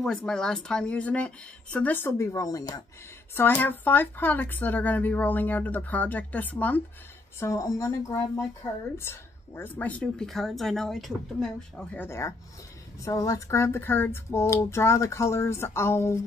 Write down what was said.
Was my last time using it, so this will be rolling out. So I have 5 products that are going to be rolling out of the project this month. So I'm going to grab my cards. Where's my Snoopy cards? I know I took them out. Oh, here they are. So let's grab the cards. We'll draw the colors. I'll